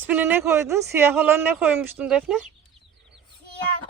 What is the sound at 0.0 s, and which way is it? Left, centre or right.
Speech, centre.